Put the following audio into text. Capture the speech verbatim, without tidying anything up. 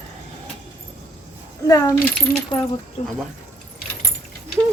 দাঁড়া, মিষ্টি মুখ করা একটু। আবার।